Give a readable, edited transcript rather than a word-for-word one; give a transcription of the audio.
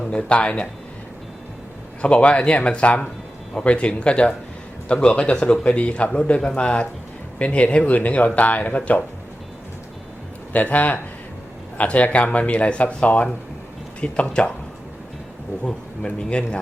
หรือตายเนี่ย เขาบอกว่าอันเนี้ยมันซ้ำพอไปถึงก็จะตำรวจก็จะสรุปคดีขับรถโดยประมาทเป็นเหตุให้ผู้อื่นถึงแก่ความตายแล้วก็จบ แต่ถ้า อาชญากรรมมันมีอะไรซับซ้อน ที่ต้องเจาะ โอ้โหมันมีเงื่อนงำ